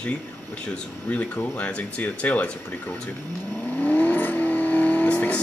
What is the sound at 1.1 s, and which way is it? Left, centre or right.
Speech, left.